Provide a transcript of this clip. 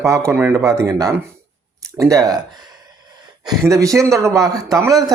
பார்க்கணும் என்று பார்த்தீங்கன்னா, இந்த விஷயம் தொடர்பாக தமிழர்.